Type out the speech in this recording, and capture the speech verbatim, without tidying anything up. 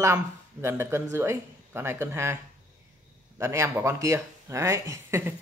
Năm, gần được cân rưỡi, con này cân hai. Đàn em của con kia. Đấy.